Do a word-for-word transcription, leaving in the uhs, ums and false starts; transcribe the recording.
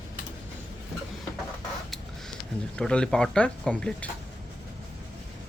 Totally পাওয়ারটা complete.